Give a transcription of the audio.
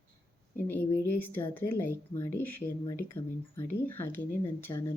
ಇನ್ನು ಈ ವಿಡಿಯೋ ಇಷ್ಟ ಆದರೆ ಲೈಕ್ ಮಾಡಿ, ಶೇರ್ ಮಾಡಿ, ಕಮೆಂಟ್ ಮಾಡಿ. ಹಾಗೆಯೇ ನನ್ನ ಚಾನಲ್.